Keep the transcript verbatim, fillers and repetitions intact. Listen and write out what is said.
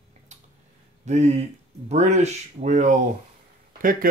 The British will pick